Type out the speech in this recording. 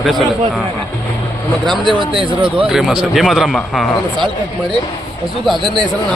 ರೇಸಲ್ಲಿ, ಹಾಂ ಹಾಂ. ನಮ್ಮ ಗ್ರಾಮ ದೇವತೆ ಹೆಸರು ಅದು. ಗ್ರೇಮಸ್ ಹೇಮಾದ್ರಮ್ಮ, ಹಾಂ ಹಾಂ. ಅದನ್ನು ಸಾಲ್ಟ್ ಕಟ್ ಮಾಡಿ ಹಸುಗೆ ಅದನ್ನೇ ಹೆಸರು.